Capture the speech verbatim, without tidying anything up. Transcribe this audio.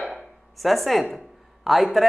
sessenta. Aí